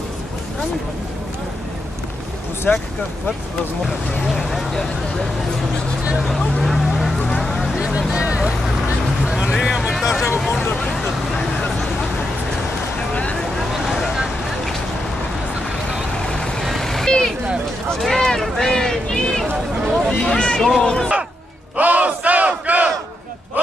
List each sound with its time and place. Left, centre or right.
2.7 s speech: left
3.8 s speech: centre
6.1 s speech: centre
7.4 s vehicle: centre
8.1 s vehicle: centre
10.8 s vehicle: centre
13.1 s vehicle: centre
13.8 s vehicle: centre
15.9 s vehicle: centre
18.0 s speech: centre
21.7 s battle cry: right